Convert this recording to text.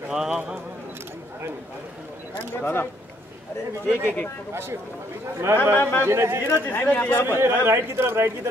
हाँ हाँ हाँ दादा एक एक एक। मैम जीना जी, राइट की तरफ, राइट की तरफ।